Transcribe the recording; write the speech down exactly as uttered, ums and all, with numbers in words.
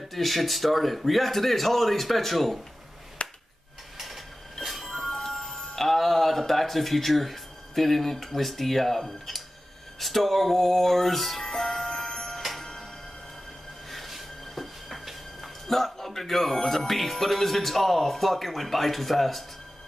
Get this shit started. React to this holiday special. Ah, the Back to the Future fitting it with the um, Star Wars. Not long ago was a beef, but it was oh fuck, it went by too fast.